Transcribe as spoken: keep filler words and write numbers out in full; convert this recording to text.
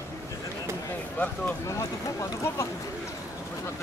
Barto.